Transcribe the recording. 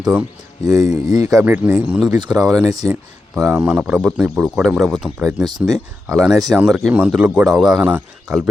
ఈ క్యాబినెట్ని ముందుకు తీసుకురావాలనేసి మన ప్రభుత్వం ఇప్పుడు కూటమి ప్రభుత్వం ప్రయత్నిస్తుంది. అలా అనేసి అందరికీ మంత్రులకు కూడా అవగాహన.